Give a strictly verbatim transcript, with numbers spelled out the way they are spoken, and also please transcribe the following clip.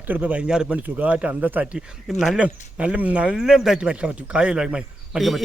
പത്ത് റുപ്യ പതിനാറ് റുപ്യ സുഖമായിട്ട് അന്തസ്സായിട്ട് നല്ല നല്ല നല്ല ഇതായിട്ട് മരിക്കാൻ പറ്റും. കായ മരിക്കാൻ പറ്റും.